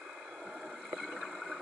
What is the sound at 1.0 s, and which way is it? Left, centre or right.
Boat, centre.